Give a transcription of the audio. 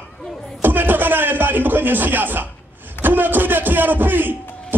Tumetoka naye mbali kwenye siasa, tumekuja TLP.